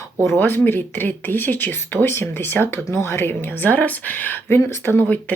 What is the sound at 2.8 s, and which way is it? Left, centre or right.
Speech, left.